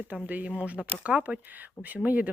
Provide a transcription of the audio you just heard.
Там, де її можна прокапати. В общем, ми їдемо.